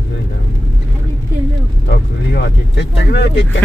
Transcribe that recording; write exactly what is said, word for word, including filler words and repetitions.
Tao cứ đi gọi thì chết trắng đó, chết trắng.